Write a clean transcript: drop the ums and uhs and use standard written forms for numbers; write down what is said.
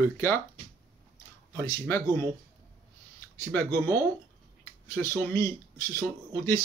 Le cas dans les cinémas Gaumont. Les cinémas Gaumont ont décidé.